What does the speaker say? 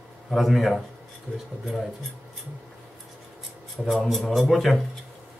размера. То есть подбирайте, когда вам нужно в работе.